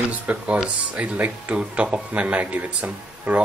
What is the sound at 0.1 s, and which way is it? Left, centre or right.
Speech, right.